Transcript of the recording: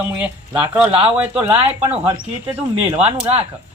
હું એ લાકડો લાવ હોય તો લાય, પણ હરખી રીતે તું મેલવાનું રાખ.